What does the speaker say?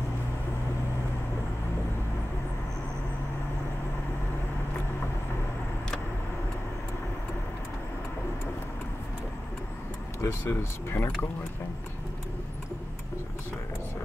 This is Pinnacle, I think. Does it say?